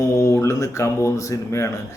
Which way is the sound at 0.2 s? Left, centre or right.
Left.